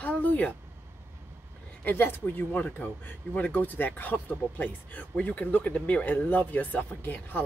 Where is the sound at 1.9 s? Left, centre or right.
Left.